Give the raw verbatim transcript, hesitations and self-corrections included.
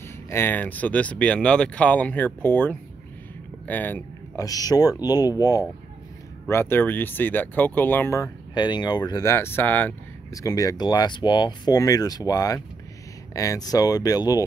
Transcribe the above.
And so this will be another column here poured and a short little wall right there where you see that cocoa lumber heading over to that side. It's gonna be a glass wall, four meters wide. And so it'd be a little